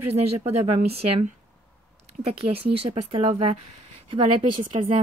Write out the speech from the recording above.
Przyznać, że podoba mi się. Takie jaśniejsze, pastelowe chyba lepiej się sprawdzają.